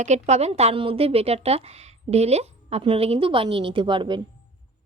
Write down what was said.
Packet পাবেন, তার মধ্যে বেটারটা ঢেলে আপনারা কিন্তু বানিয়ে নিতে পারবেন।